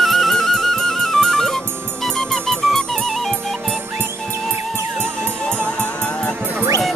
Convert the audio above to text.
(no speech)